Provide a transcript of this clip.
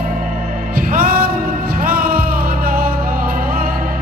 참 찾아간.